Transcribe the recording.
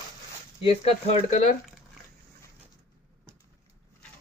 ये इसका third colour.